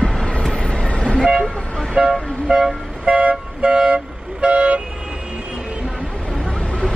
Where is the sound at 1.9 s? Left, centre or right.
Right.